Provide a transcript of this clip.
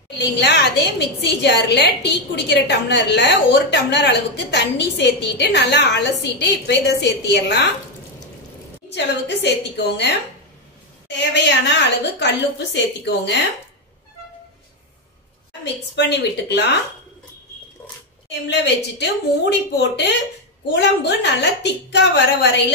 இல்லைங்களா, அதே மிக்சி ஜார்ல டீ குடிக்கிற டம்ளர்ல ஒரு டம்ளர் அளவுக்கு தண்ணி சேர்த்திட்டு நல்லா அலசிட்டு இப்ப இதை சேர்த்திடலாம். அளவுக்கு சேர்த்திக்கோங்க. தேவையான அளவு கல்லுப்பு சேர்த்திக்கோங்க. மிக்ஸ் பண்ணி விட்டுக்கலாம். ஃப்ளேம்ல வச்சுட்டு மூடி போட்டு குழம்பு நல்லா திக்கா வர வரையில.